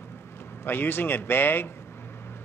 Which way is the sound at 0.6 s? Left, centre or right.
Left.